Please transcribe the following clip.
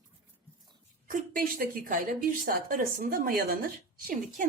45 dakikayla 1 saat arasında mayalanır. Şimdi